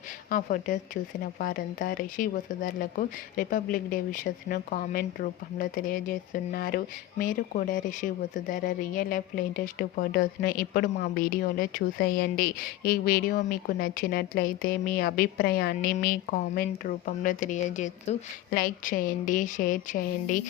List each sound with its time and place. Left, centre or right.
0.3 s speech: left